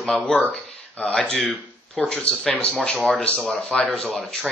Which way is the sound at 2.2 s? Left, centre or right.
Left.